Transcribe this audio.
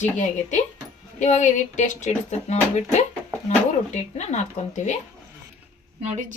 ಜಿಗಿ ಆಗೈತಿ. ಇವಾಗ ಇದು ಹಿಟ್ಟು ಎಷ್ಟು ಹಿಡಿಸ್ತೈತೆ ನೋಡಿಬಿಟ್ಟು ನಾವು ರೊಟ್ಟಿ ಹಿಟ್ಟನ್ನ ನಾದ್ಕೊತೀವಿ ನೋಡಿ.